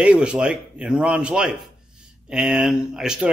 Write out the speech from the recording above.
Day was like in Ron's life. And I stood.